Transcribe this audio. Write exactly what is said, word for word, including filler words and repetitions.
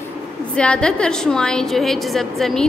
ज़्यादातर शुआएँ जो है जब ज़मीन।